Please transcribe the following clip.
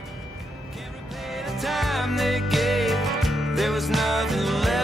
Can't repay the time they gave. There was nothing left.